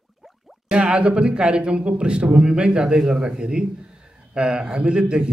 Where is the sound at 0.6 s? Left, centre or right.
Right.